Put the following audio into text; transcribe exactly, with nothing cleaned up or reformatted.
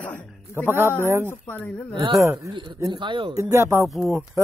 Kapakap meng. India pau pu.